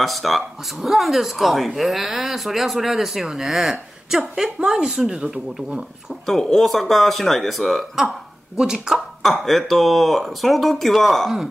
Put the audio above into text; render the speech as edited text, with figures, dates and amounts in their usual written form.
ました。あ、そうなんですか。はい。へえ、そりゃそりゃですよね。じゃあ、前に住んでたとこどこなんですか？と大阪市内です。あ、ご実家？あ、その時は、